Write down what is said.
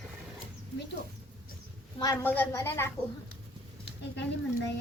મીઠું મારા મગજ મને નાખું. એ કઈ મને.